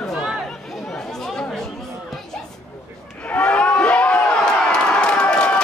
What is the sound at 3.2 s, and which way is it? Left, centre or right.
Crowd, left.